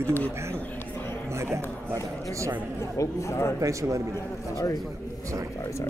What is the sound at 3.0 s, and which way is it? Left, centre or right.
Speech, left.